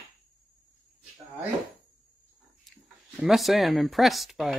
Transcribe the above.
Die. I must say I'm impressed by